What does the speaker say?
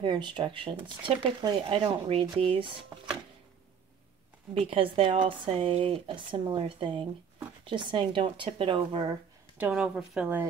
Your instructions. Typically, I don't read these because they all say a similar thing. Just saying don't tip it over, don't overfill it.